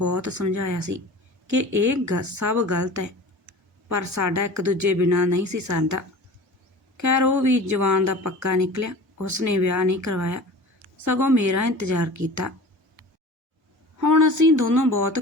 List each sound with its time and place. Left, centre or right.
0.0 s speech: right
14.0 s speech: right